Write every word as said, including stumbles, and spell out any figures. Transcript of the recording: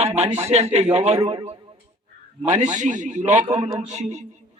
మనిషి అంటే ఎవరు? మనిషి ఈ లోకము నుంచి.